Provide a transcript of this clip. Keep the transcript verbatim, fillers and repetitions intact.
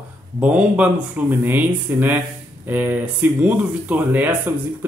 Bomba no Fluminense, né? É, segundo o Vitor Lessa, os